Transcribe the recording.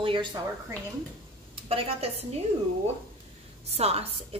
Or sour cream. But I got this new sauce.